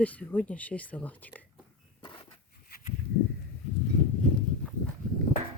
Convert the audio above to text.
Сьогодні ще й салатик.